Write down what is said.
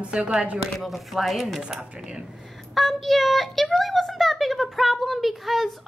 I'm so glad you were able to fly in this afternoon. Yeah, it really wasn't that big of a problem because